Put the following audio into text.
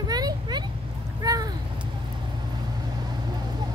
Ready? Ready? Run!